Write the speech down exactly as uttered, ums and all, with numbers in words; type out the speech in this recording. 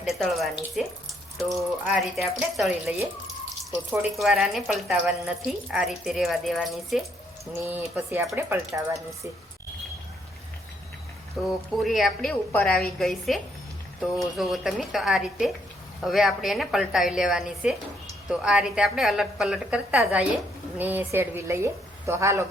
આપણે તળવાની છે. તો આ રીતે આપણે તળી લઈએ. તો થોડીક વાર આને પલટાવવાની નથી, આ રીતે રહેવા દેવાની છે ને પછી આપણે પલટાવવાની છે. તો પૂરી આપણી ઉપર આવી ગઈ છે. તો જુઓ તમે, તો આ રીતે હવે આપણે એને પલટાવી લેવાની છે. તો આ રીતે આપણે અલટ પલટ કરતા જઈએ ને શેડવી લઈએ. તો હાલો.